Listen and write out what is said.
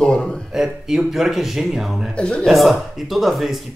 Né? É, e o pior é que é genial, né? É genial. E toda vez que